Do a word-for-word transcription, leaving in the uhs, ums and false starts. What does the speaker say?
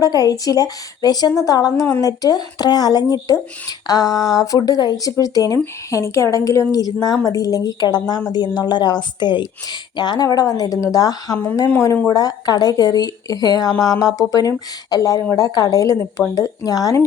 കഴിച്ചില്ല. വിശന്ന് തളർന്ന് വന്നിട്ട് അത്രയും അലഞ്ഞിട്ട് ഫുഡ് കഴിച്ചപ്പോഴത്തേനും എനിക്ക് എവിടെയെങ്കിലും അങ്ങ് ഇരുന്നാൽ മതി, ഇല്ലെങ്കിൽ കിടന്നാൽ മതി എന്നുള്ളൊരവസ്ഥയായി. ഞാനവിടെ വന്നിരുന്നു. ദാ അമ്മമ്മയും മോനും കൂടെ കടയിൽ കയറി, മാമാപ്പൂപ്പനും എല്ലാവരും കൂടെ കടയിൽ നിൽപ്പുണ്ട്. ഞാനും.